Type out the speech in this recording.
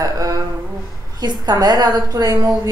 Jest kamera, do której mówię.